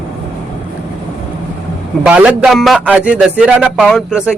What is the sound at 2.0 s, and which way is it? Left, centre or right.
Speech, centre.